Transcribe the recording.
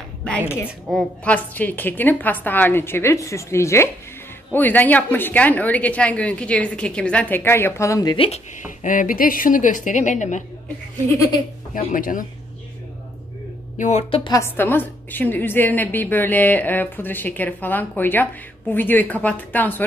Belki. Evet, o kekini pasta haline çevirip süsleyecek. O yüzden yapmışken öyle geçen günkü cevizli kekimizden tekrar yapalım dedik. Bir de şunu göstereyim, elleme. Yapma canım. Yoğurtlu pastamız. Şimdi üzerine bir böyle pudra şekeri falan koyacağım. Bu videoyu kapattıktan sonra.